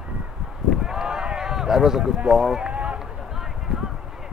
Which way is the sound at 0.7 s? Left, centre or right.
Centre.